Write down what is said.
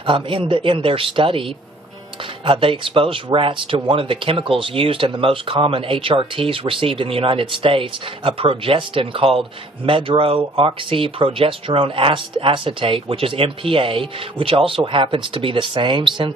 In their study, they exposed rats to one of the chemicals used in the most common HRTs received in the United States, a progestin called medroxyprogesterone acetate, which is MPA, which also happens to be the same